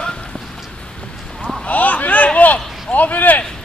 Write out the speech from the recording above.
Aferin oğlum. Aferin.